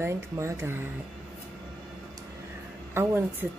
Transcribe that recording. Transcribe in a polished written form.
Thank my God. I wanted to